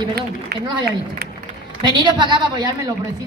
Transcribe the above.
Perdón, que no los había visto. Veniros para acá para apoyarme los pobrecitos.